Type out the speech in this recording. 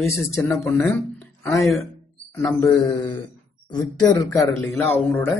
Lewis சின்ன பொண்ணு. ஆனால் நம்ம விக்டர் இருக்கார் இல்லைங்களா, அவங்களோட.